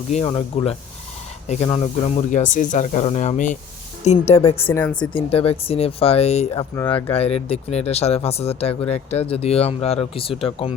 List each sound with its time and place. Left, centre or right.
0.1 s speech: left
4.7 s speech: centre
4.9 s speech: left